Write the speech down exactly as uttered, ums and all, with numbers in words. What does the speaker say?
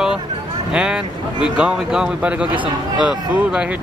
And we gone, we gone. We better go get some uh, food right here.